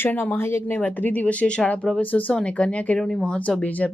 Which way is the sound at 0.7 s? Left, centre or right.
Left.